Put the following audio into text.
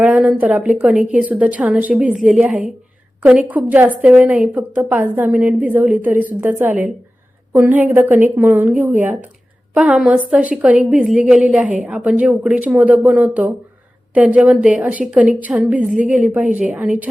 वेळानंतर आपली कणिक ही सुद्धा छान अशी भिजलेली आहे. कणिक खूप जास्त वेळ नाही, फक्त 5-10 मिनिट भिजवली तरी सुद्धा चालेल. पुन्हा एकदा कणिक मळून घेऊयात. पहा, मस्त अशी कणिक भिजली गेलेली आहे. आपण जे उकडीचे मोदक बनवतो त्याच्यामध्ये अशी कणिक छान भिजली गेली पाहिजे आणि छान.